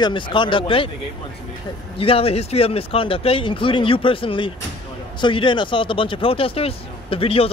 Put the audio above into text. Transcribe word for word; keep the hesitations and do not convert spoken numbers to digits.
Of misconduct, right? They gave one to me. You have a history of misconduct, right? Including you personally. No, I don't. So you didn't assault a bunch of protesters? No. The videos.